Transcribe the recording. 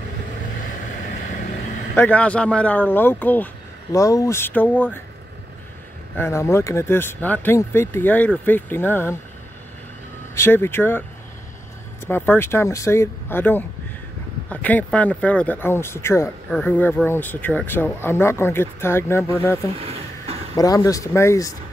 Hey guys, I'm at our local Lowe's store, and I'm looking at this 1958 or 59 Chevy truck. It's my first time to see it. I can't find the fella that owns the truck or whoever owns the truck, so I'm not going to get the tag number or nothing. But I'm just amazed.